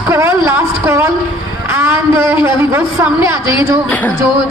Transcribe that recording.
Call, last call and here we go. सामने आ जाइए जो।